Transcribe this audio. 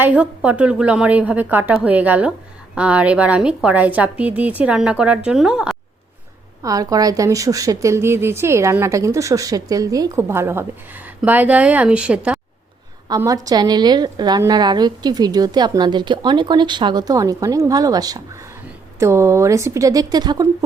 যাই হোক, পটলগুলো আমার এইভাবে কাটা হয়ে গেল। আর এবার আমি কড়াই চাপিয়ে দিয়েছি রান্না করার জন্য। আর কড়াইতে আমি সর্ষের তেল দিয়ে দিয়েছি। এই রান্নাটা কিন্তু সর্ষের তেল দিয়েই খুব ভালো হবে। By the way, আমি শ্বেতা, আমার চ্যানেলের রান্নার আরও একটি ভিডিওতে আপনাদেরকে অনেক অনেক স্বাগত, অনেক অনেক ভালোবাসা। তো রেসিপিটা দেখতে থাকুন।